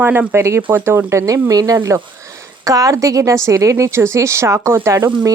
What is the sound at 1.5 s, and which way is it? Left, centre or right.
Speech, right.